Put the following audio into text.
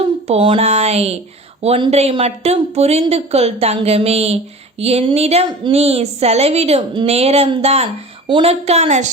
போனாய். ஒன்றை மட்டும் புரிந்து கொள் தங்கமே, என்னிடம் நீ செலவிடும் நேரம்தான் உனக்கான.